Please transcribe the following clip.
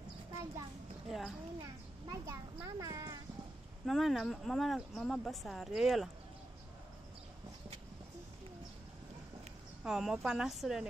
Bajang. Ya. Mana? Bajang, Mama. Mama, mama, mama besar. Ya, iyalah. Oh, mau panas sudah ni.